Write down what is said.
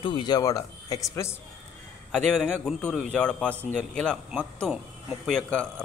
To Vijayawada express, అదేవిధంగా Guntur Vijayawada passenger, ఇలా మొత్తం 31.